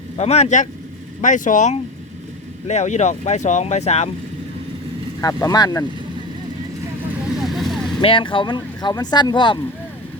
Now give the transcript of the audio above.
ประมาณจักบ่าย 2แล้วยี่ดอกบ่าย 2บ่าย 3ครับประมาณนั้น แมนเขามันสั้นพร้อม